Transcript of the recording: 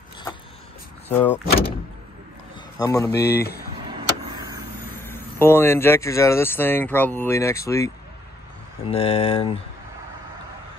So I'm gonna be pulling the injectors out of this thing probably next week, and then